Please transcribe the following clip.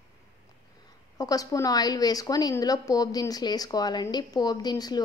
ఒక spoon oil వేసుకొని ఇందులో పోపు దినుసులు వేసుకోవాలండి. పోపు దినుసులు.